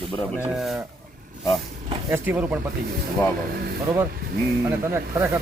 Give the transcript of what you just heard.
બરાબર છે. અને એસટી વાળું પણ પતી ગયું છે. વાહ વાહ. બરોબર. અને તમે ખરેખર.